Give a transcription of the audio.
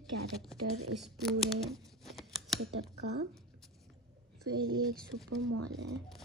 Character इस पूरे setup का। फिर ये एक सुपर मॉल है।